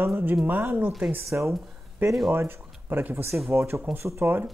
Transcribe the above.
De manutenção periódico, para que você volte ao consultório.